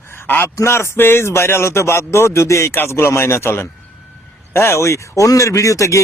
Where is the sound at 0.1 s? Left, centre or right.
Left.